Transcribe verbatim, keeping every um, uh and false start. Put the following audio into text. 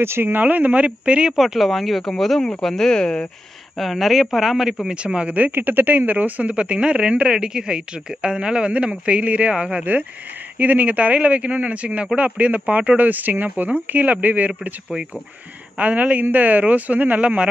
வச்சிங்கனாலும் இந்த மாதிரி பெரிய பாட்டில் வாங்கி வைக்கும்போது உங்களுக்கு வந்து நிறைய பராமரிப்பு மிச்சமாகுது. கிட்டத்தட்ட இந்த ரோஸ் வந்து பார்த்திங்கன்னா ரெண்டரை அடிக்கு ஹைட் இருக்குது. அதனால் வந்து நமக்கு ஃபெயிலியரே ஆகாது. இது நீங்கள் தரையில் வைக்கணும்னு நினச்சிங்கன்னா கூட அப்படியே அந்த பாட்டோட வச்சிட்டிங்கன்னா போதும், கீழே அப்படியே வேர் பிடிச்சி போய்க்கும். அதனால் இந்த ரோஸ் வந்து நல்லா மரம்.